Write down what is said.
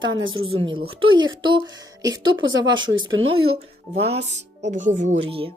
Стане зрозуміло, хто є хто і хто поза вашою спиною вас обговорює.